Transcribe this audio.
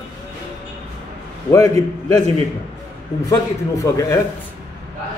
واجب لازم يكمل. ومفاجأة المفاجآت.